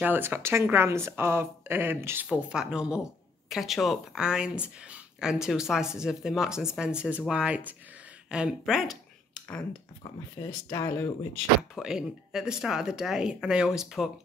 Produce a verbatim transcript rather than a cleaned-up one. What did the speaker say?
It's got ten grams of um, just full fat normal ketchup, Heinz, and two slices of the Marks and Spencer's white um, bread. And I've got my first dilute, which I put in at the start of the day, and I always put